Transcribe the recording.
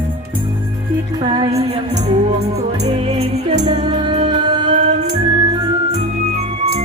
คิดไปยังห่วงตัวเองจะเลย